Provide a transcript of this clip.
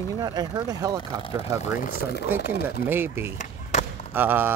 You know what? I heard a helicopter hovering, so I'm thinking that maybe